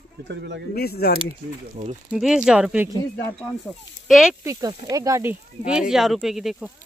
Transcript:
कितने रुपये लगेगा? 20,000 की। 20,000 रुपये की। 20,500। एक पिकअप, एक गाड़ी 20,000 रुपये की। देखो।